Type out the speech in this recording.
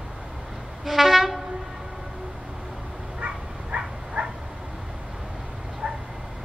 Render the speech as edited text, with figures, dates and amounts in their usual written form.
(no speech)